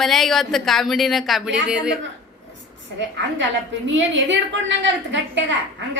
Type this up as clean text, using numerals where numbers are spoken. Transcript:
ಮನ್ಯಾಗ ಇವತ್ತು ಕಾಮಿಡಿನ ಕಾಮಿಡಿ ರೀ. ಸರಿ, ಹಂಗಲ್ಲಪ್ಪ, ನೀ ಏನ್ ಎದೆ ಹಿಡ್ಕೊಂಡಂಗ ಆಗತ್ತೆ ಗಟ್ಟ್ಯಾಗ ಹಂಗ.